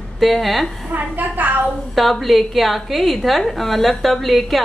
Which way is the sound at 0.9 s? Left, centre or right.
Right.